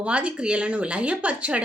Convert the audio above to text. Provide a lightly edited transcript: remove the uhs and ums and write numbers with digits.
అపవాది క్రియలను లయపరచడానికి.